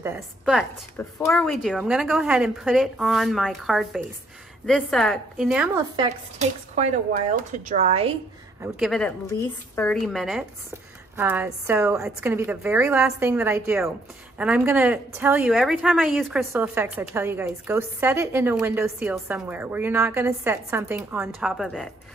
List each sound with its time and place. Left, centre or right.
0.0 s a woman's voice: centre
5.9 s speech: right
8.5 s a woman's voice: centre